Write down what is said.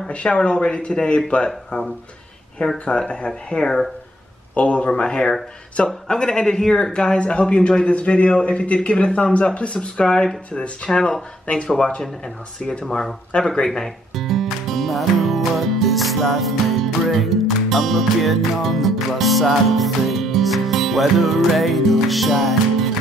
I showered already today, but haircut, I have hair all over my hair. So I'm gonna end it here, guys. I hope you enjoyed this video. If you did, give it a thumbs up. Please subscribe to this channel. Thanks for watching, and I'll see you tomorrow. Have a great night. No matter what this life may bring, I'm looking on the plus side of things. Whether rain or shine.